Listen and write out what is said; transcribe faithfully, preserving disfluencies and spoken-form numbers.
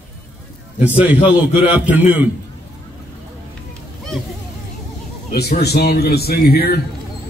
And say hello, good afternoon. This first song we're going to sing here.